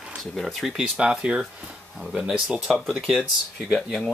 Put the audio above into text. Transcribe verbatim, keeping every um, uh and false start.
So we've got our three-piece bath here. Uh, we've got a nice little tub for the kids if you've got young ones.